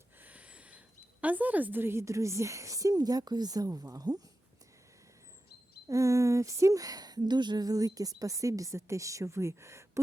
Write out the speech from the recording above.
А зараз, дорогі друзі, всім дякую за увагу. Всім дуже велике спасибі за те, що ви